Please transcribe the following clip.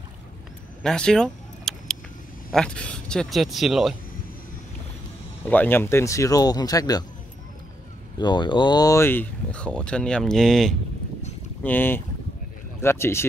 Nào Siro. À, chết chết, xin lỗi. Gọi nhầm tên Siro không trách được. Rồi ôi, khổ thân em nhỉ. Nhỉ. Dắt chị.